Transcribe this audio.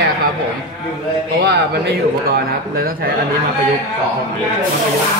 ครับผม เพราะว่ามันไม่มีอุปกรณ์ครับเลยต้องใช้อันนี้มาประยุกต์